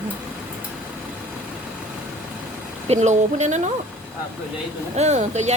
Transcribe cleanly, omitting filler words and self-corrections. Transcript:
เป็นโลพุ่นนั้นนะเนาะ ครับตัวใหญ่ตัวนั้น เออตัวใหญ่